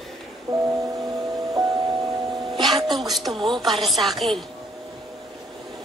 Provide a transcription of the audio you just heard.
Lahat ng gusto mo para sa akin.